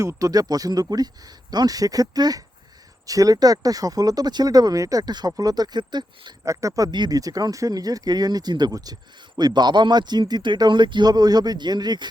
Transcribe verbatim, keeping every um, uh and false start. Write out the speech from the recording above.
উত্তর দেওয়া পছন্দ করি, কারণ সেক্ষেত্রে ছেলেটা একটা সফলতা বা ছেলেটা বা মেয়েটা একটা সফলতার ক্ষেত্রে একটা পা দিয়ে দিয়েছে, কারণ সে নিজের কেরিয়ার নিয়ে চিন্তা করছে। ওই বাবা মা চিন্তিত এটা হলে কী হবে ওই হবে জেনারিক।